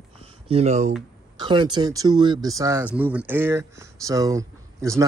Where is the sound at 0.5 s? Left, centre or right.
Right.